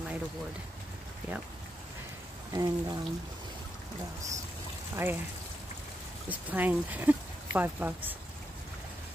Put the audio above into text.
Made of wood. Yep. And what else? Oh yeah, just plain $5.